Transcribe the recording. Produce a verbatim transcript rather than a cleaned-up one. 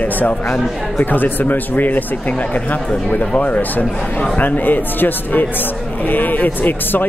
Itself, and because it's the most realistic thing that could happen with a virus, and and it's just it's it's exciting.